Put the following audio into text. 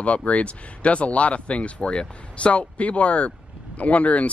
Upgrades, does a lot of things for you. So people are wondering